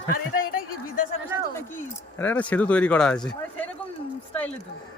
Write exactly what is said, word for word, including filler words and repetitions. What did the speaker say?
আর এটা এটা কি বিদ্যাসাগর সেতু নাকি? এটা একটা সেতু তৈরি করা আছে। মানে সেরকম স্টাইলে তো।